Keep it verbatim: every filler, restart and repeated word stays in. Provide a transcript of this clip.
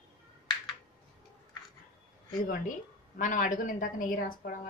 ఇదిగోండి, మనం అడుగుని ఇందాక నెయ్యి రాసుకోవడం.